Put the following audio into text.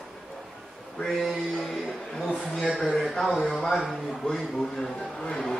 Pé mo fi yẹn bẹ̀rẹ̀ káwọn èèyàn má ní ìgbóyìnbó ni o, ìgbóyìnbó.